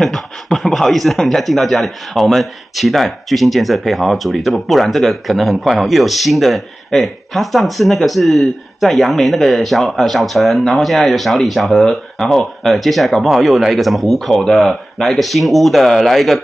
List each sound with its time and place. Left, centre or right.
0.0 s speech: centre